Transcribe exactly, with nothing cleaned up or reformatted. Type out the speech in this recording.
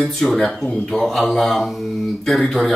Attenzione appunto alla mh, territorialità.